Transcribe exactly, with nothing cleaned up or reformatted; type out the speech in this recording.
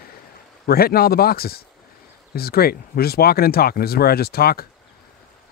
We're hitting all the boxes. This is great. We're just walking and talking. This is where I just talk.